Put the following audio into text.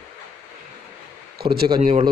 കുറച്ച് കഞ്ഞിവെള്ളം.